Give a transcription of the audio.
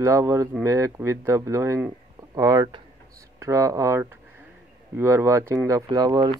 Flowers make with the blowing art, straw art. You are watching the flowers.